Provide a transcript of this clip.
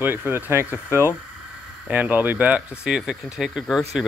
Wait for the tank to fill, and I'll be back to see if it can take a grocery